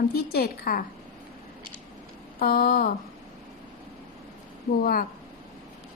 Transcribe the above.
ำที่7ค่ะ ต บวก